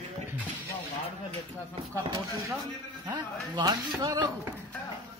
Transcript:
उघाड़ में देखता सबका फोटो था, हैं? उघाड़ भी सारा।